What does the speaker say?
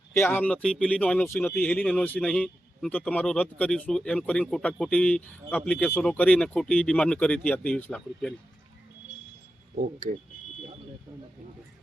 કે આમ નથી, પેલીનો એનઓસી નથી, એલીની એનઓસી નહીં, તો તમારો રદ કરીશું એમ કરીને ખોટા ખોટી એપ્લિકેશનો કરીને ખોટી ડિમાન્ડ કરી હતી આ 23 લાખ રૂપિયાની. ઓકે.